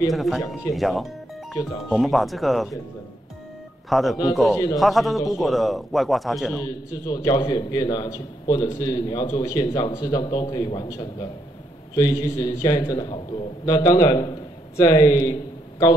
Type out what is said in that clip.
这个翻等一下哦，我们把这个它的 Google，它都是 Google 的外挂插件哦。就是制作教学影片啊，或者是你要做线上，事实上都可以完成的。所以其实现在真的好多。那当然在高。